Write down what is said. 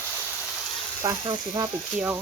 ไป เฮาสิพาไปเที่ยว